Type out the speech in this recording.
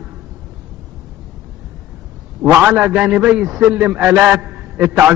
وعلى جانبي السلم آلات التعزيف.